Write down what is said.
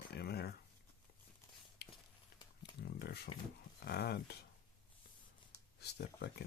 In here. And there's some ad. Step back.